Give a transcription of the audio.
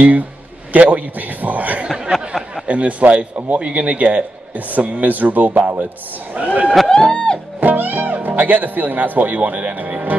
You get what you pay for in this life, and what you're going to get is some miserable ballads. I get the feeling that's what you wanted anyway.